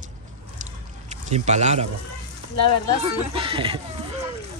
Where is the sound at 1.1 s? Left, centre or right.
Centre.